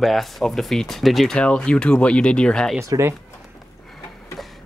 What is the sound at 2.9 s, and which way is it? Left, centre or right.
Speech, right.